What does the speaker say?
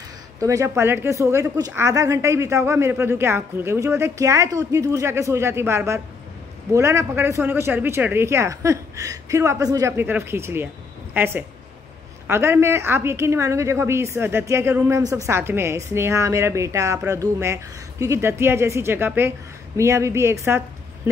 तो मैं जब पलट के सो गई तो कुछ आधा घंटा ही बीता होगा, मेरे प्रधु की आँख खुल गई। मुझे बोलते क्या है तो उतनी दूर जाके सो जाती बार बार, बोला ना पकड़े सोने को चर्बी चढ़ रही है क्या। फिर वापस मुझे अपनी तरफ खींच लिया ऐसे। अगर मैं, आप यकीन नहीं मानोगे, देखो अभी इस दतिया के रूम में हम सब साथ में हैं, स्नेहा, मेरा बेटा, प्रधु, मैं, क्योंकि दतिया जैसी जगह पे मियाँ बीबी एक साथ।